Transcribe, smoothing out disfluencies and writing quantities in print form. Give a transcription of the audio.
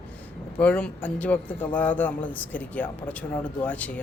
എപ്പോഴും 5 വക്ത് ഖളാ നമ്മൾ നിസ്കരിക്കുക, പടച്ചവനോട് ദുആ ചെയ്യുക.